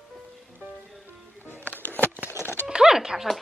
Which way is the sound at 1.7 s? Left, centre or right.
Left.